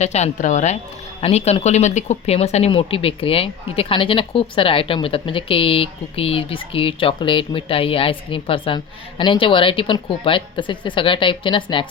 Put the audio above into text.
त्याच्या अंतरावर आहे आणि ही कणकवलीमधली खूप फेमस आणि मोठी बेकरी आहे. इथे खाण्याचे ना खूप सारे आयटम मिळतात, म्हणजे cake, cookies, biscuit, chocolate, मिठाई, आईस्क्रीम, फरसाण आणि यांच्या व्हरायटी पण खूप आहेत. तसेच ते सगळ्या टाईपचे ना स्नॅक्स.